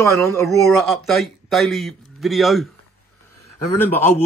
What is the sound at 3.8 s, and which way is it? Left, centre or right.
Speech, centre.